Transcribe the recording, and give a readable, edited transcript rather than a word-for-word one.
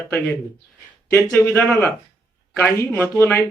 जगताप यांनी. त्यांच्या विधानाला काही महत्व नाही.